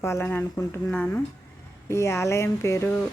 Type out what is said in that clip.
అనుకుంటున్నాను. ఈ ఆలయం పేరు.